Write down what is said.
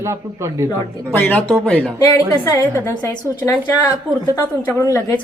आपण प्लॉट देतो. प्लॉट देतो. पहिला तो पहिला. नाही, आणि कसं आहे कदम साहेब, सूचनांच्या पूर्तता तुमच्याकडून लगेच.